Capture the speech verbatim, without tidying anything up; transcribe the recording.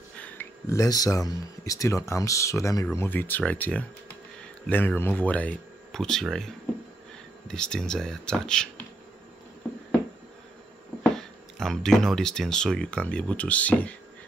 Let's um it's still on arms, so let me remove it right here. Let me remove what I put here, these things I attach. I'm doing all these things so you can be able to see.